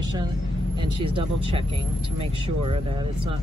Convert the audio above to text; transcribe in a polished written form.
And she's double checking to make sure that it's not.